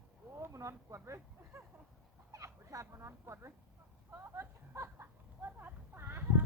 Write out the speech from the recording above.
โอ้มานอนกวดเว้ย รสชาติมานอนกวดเว้ย ว่าทัดฟ้า